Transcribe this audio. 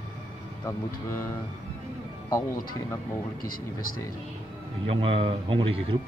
Dan moeten we al hetgeen dat mogelijk is investeren. Een jonge, hongerige groep.